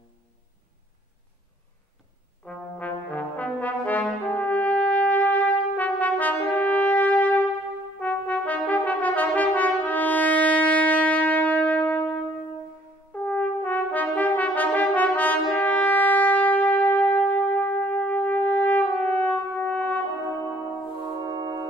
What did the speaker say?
(no speech)